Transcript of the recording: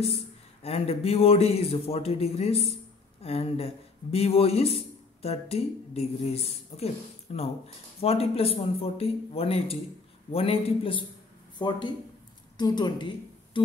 And BOD is 40 degrees and BO is 30 degrees. Okay, now 40 plus 140, 180, 180 plus 40, 220,